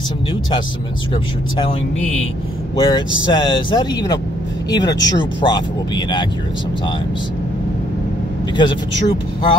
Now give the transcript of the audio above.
Some New Testament scripture telling me where it says that even a true prophet will be inaccurate sometimes. Because if a true